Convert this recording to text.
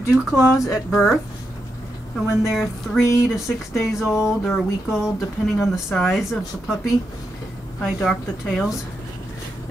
Dewclaws at birth, and when they're 3 to 6 days old or a week old, depending on the size of the puppy, I dock the tails.